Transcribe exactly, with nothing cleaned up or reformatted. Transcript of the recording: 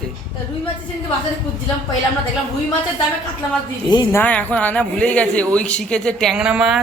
তা রুই মাছের সেদিনকে বাজারে খুঁজছিলাম, পাইলাম না, দেখলাম রুই মাছের দামে কাতলা মাছ দিয়ে এই না, এখন আনা ভুলেই গেছে। ওই শিখেছে ট্যাংরা মাছ।